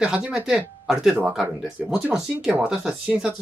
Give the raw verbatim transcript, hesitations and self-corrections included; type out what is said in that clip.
て初めてある程度わかるんですよ。もちろん神経も私たち診察